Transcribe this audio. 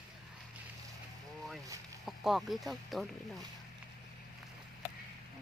โอ้ย ออกกอกอยู่เทิงต้นพี่น้อง